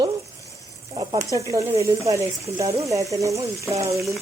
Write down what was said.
పచ్చట్లోనే వెల్లుల్లిపాయలు వేసుకుంటారు, లేకపోతేనేమో ఇట్లా వెల్లుల్లి.